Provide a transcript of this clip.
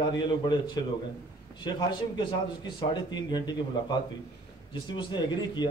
यार ये लोग बड़े अच्छे लोग हैं। शेख हाशिम के साथ उसकी 3.5 घंटे की मुलाकात हुई, जिसमें उसने एग्री किया।